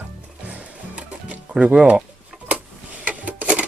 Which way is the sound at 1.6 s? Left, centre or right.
Right.